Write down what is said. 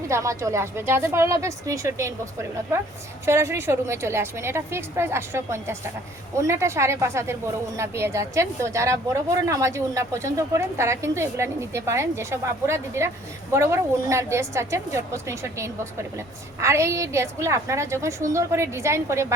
জামা চলে আসবে। যাদের ভালো লাগবে স্ক্রিনশট নিয়ে ইনবক্স করবেন অথবা সরাসরি শোরুমে চলে আসবেন। এটা ফিক্সড প্রাইস 850 টাকা। উন্নাটা 5.5 হাতের বড় উন্না পেয়ে যাচ্ছেন। তো যারা বড় বড় নামাজি উন্না পছন্দ করেন তারা কিন্তু এগুলো নিতে পারেন। যেসব আপুরা দিদিরা বড় বড় উন্নার ড্রেস চাচ্ছেন, ঝটপট স্ক্রিনশট নিয়ে ইনবক্স করে বলেন। আর এই ড্রেসগুলো আপনারা যখন সুন্দর করে ডিজাইন করে।